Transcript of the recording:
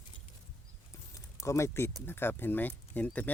ก็ไม่ติดนะครับ เห็นไหมเห็นแต่เม็ด